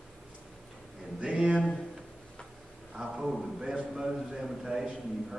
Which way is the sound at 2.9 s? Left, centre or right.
Centre.